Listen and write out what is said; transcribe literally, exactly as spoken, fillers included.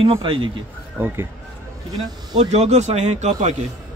Minimum price देखिए। Okay. ठीक है ना। और जॉगर्स आए हैं कापा के।